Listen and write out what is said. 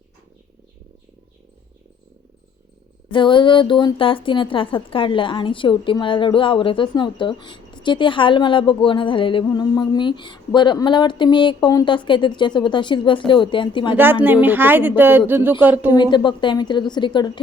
जवळजवळ 2 तास तिनं त्रासात काढलं आणि शेवटी मला रडू आवरतच नव्हतं. तिचे ते हाल मला बघवणं झालेले, म्हणून मग मी बरं मला वाटतं मी एक पाऊण तास काही तर तिच्यासोबत अशीच बसले होते आणि ती माझ्या मांडीवर जात नाही मी, हाय डोकं ठेवून बसत होती. तिथं, जुंजू कर तू. तुम्ही इथं बघताय, मी तिला दुसरीकडे.